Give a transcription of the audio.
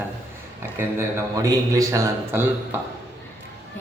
ಯಾಕೆಂದರೆ ನಮ್ಮ ಹುಡುಗಿ ಇಂಗ್ಲೀಷಲ್ಲಿ ಒಂದು ಸ್ವಲ್ಪ.